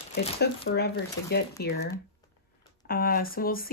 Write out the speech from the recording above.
It took forever to get here. So we'll see.